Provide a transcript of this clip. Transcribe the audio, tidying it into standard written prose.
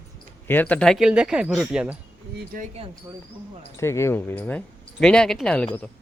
ઘેર તો ઢાકેલ દેખાય ભરૂટિયાના. ઈ જઈ કે થોડી. ઠીક, એવું કર્યું મેં. ગણ્યા કેટલા લગો તો?